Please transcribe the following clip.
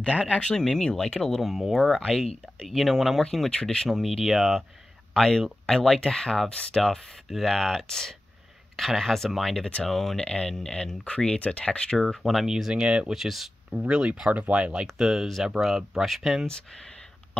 That actually made me like it a little more. You know, when I'm working with traditional media, I like to have stuff that kind of has a mind of its own and creates a texture when I'm using it, which is really part of why I like the Zebra brush pens.